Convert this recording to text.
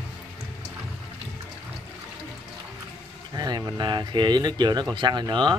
Cái này mình khìa với nước dừa nó còn săn lại nữa.